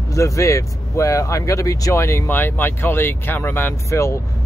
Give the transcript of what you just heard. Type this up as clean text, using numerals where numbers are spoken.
Lviv, where I'm going to be joining my colleague, cameraman Phil